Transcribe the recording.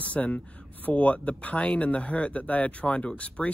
For the pain and the hurt that they are trying to express.